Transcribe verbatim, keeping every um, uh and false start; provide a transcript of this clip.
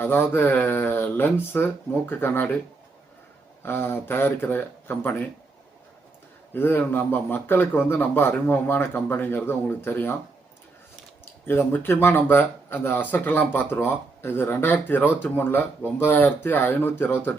அதாவது லென்ஸு, மூக்கு கண்ணாடி ஆஹ், தயாரிக்கிற கம்பெனி இது. நம்ம மக்களுக்கு வந்து ரொம்ப அறிமுகமான கம்பெனிங்கிறது உங்களுக்கு தெரியும். இதை முக்கியமாக நம்ம அந்த அசட்டெல்லாம் பார்த்துருவோம். இது ரெண்டாயிரத்தி இருபத்தி மூணில் ஒன்பதாயிரத்தி ஐநூற்றி இருபத்தெட்டு.